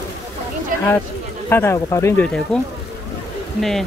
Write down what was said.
다 바다하고 바로 연결되고, 네.